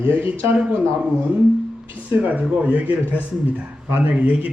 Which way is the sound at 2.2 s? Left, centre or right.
Right.